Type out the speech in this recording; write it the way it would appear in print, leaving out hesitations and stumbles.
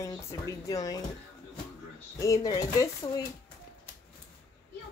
To be doing either this week.